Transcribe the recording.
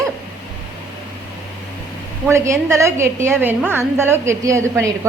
உங்களுக்கு எந்த அளவுக்கு கெட்டியாக வேணுமோ அந்த அளவுக்கு கெட்டியாக இது பண்ணிட்டு.